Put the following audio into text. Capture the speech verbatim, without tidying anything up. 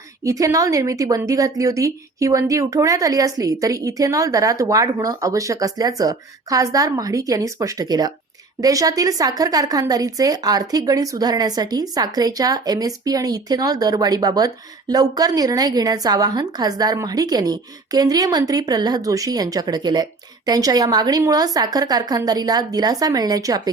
Ethanol निर्मिती बंदी घातली होती. ही बंदी उठवण्यात आली असली तरी इथेनॉल दरात वाढ होणं आवश्यक असल्याचं खासदार महाडिक यांनी स्पष्ट केलं. देशातील साखर कारखानदारीचे आर्थिक गणित सुधारण्यासाठी साखरेच्या एमएसपी आणि इथेनॉल दरवाढीबाबत लवकर निर्णय घेण्याचं आवाहन खासदार महाडिक यांनी केंद्रीय मंत्री प्रल्हाद जोशी यांच्याकडे केलंय. त्यांच्या या मागणीमुळे साखर कारखानदारीला दिलासा मिळण्याची अपेक्षा.